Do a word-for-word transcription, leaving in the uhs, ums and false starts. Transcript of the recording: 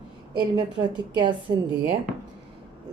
Elime pratik gelsin diye.